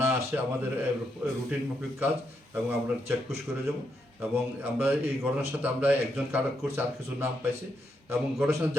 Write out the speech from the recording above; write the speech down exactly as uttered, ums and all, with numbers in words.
আসে আমাদের রুটিন মাফিক কাজ এবং আমরা চেকপোস্ট করে যাব। এবং আমরা এই ঘটনার সাথে আমরা একজন আটক করছি, আর কিছু নাম পাইছি এবং ঘটনার সাথে।